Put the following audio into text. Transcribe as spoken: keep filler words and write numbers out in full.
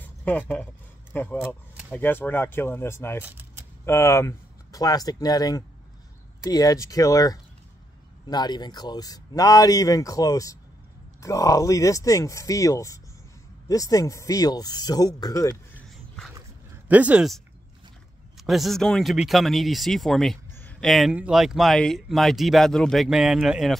Well, I guess we're not killing this knife. Um, plastic netting, the edge killer, not even close. Not even close. Golly, this thing feels, this thing feels so good. This is, this is going to become an E D C for me. And like my, my D-Bad little big man in a